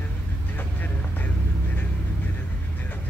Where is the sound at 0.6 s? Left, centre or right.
Left.